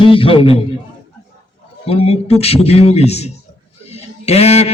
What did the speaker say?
খাও নাই, মোর মুখ টুক শুকিয়েও গেছে। এক।